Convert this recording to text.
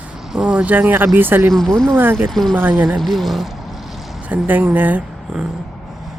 O, dyang ya kabisa limbun, nung akit mung makanyan a view, o. Santeng ne.